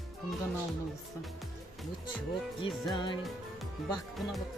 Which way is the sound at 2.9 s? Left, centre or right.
Centre.